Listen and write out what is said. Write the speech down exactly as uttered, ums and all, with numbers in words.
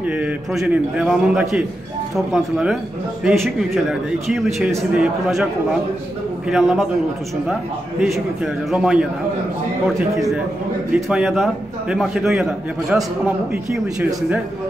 E, projenin devamındaki toplantıları değişik ülkelerde iki yıl içerisinde yapılacak olan planlama doğrultusunda değişik ülkelerde, Romanya'da, Portekiz'de, Litvanya'da ve Makedonya'da yapacağız. Ama bu iki yıl içerisinde